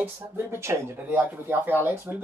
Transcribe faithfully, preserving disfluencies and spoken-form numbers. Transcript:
Will be changed. Reactivity of halides will be.